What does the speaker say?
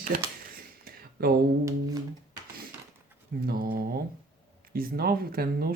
O, no. I znowu ten nóż.